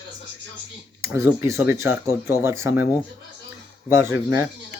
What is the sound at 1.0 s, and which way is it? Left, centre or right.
Speech, centre.